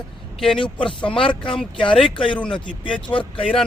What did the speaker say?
કે એની ઉપર સમારકામ ક્યારેય કર્યું નથી, પેચવર્ક કર્યા.